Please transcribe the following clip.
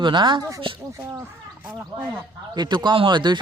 না? একটু কম হয়। 200।